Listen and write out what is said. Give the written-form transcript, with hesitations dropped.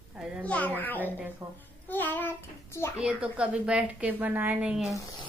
अरे मेरे हस्बैंड देखो, ये तो कभी बैठ के बनाए नहीं है।